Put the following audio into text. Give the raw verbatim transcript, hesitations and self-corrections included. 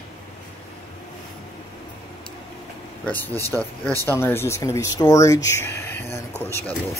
Rest of the stuff, the rest down there is just gonna be storage, and of course got a little